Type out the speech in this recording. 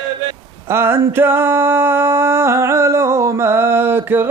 أنت علومك.